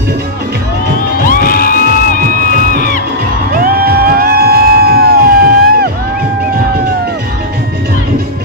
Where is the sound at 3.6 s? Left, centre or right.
Right.